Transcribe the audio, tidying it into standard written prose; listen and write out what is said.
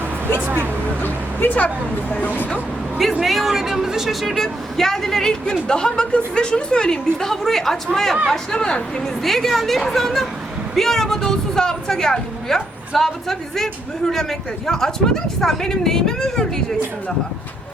Hiç bilmiyorduk. Hiç aklımızda yoktu. Biz neye uğradığımızı şaşırdık. Geldiler ilk gün, daha bakın size şunu söyleyeyim. Biz daha burayı açmaya başlamadan temizliğe geldiğimiz anda bir araba dolusu zabıta geldi buraya. Zabıta bizi mühürlemekte. Ya açmadım ki, sen benim neyimi mühürleyeceksin daha?